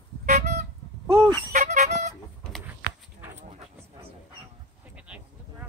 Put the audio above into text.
Push.